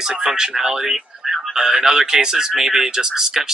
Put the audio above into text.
Functionality. In other cases, maybe just sketch.